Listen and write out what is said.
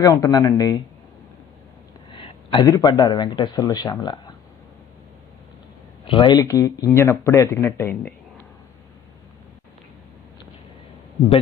ఉంటున్నానండి. అదిరిపడ్డారు Venkateswarlu, Shyamala. రైలుకి engine అప్పుడే అతికినట్టయింది.